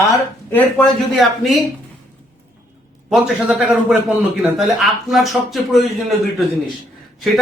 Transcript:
আর এরপরে যদি আপনি 50,000 টাকার উপরে পণ্য কিনেন, তাহলে আপনার সবচেয়ে প্রয়োজনীয় দুইটা জিনিস, সেটা।